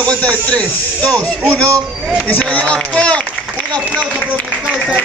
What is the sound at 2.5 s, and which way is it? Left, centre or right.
Speech, centre.